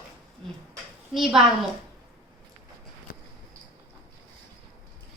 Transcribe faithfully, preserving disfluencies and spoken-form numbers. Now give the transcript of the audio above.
నీ భాగము.